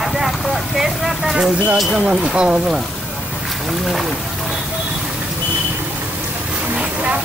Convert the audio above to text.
Case రాస్తారా? Case రాస్తే మన అవసరం.